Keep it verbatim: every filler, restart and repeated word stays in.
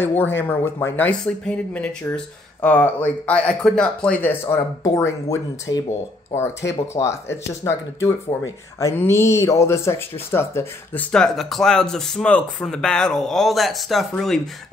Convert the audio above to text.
Warhammer with my nicely painted miniatures. Uh, like, I, I could not play this on a boring wooden table or a tablecloth. It's just not gonna do it for me. I need all this extra stuff. The, the stuff, the clouds of smoke from the battle, all that stuff really.